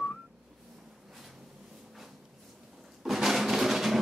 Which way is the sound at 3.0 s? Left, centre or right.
Centre.